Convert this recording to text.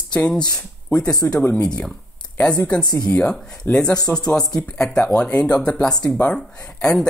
Change with a suitable medium. As you can see here, laser source was kept at the one end of the plastic bar and the